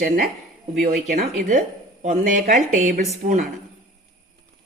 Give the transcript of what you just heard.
തന്നെ ഉപയോഗിക്കണം. ഇത് 1.25 ടേബിൾ സ്പൂൺ ആണ്.